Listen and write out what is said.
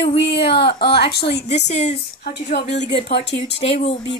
We are, actually, this is How to Draw Really Good Part 2. Today we'll be